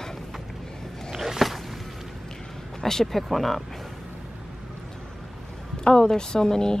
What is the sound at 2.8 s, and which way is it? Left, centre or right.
Speech, centre.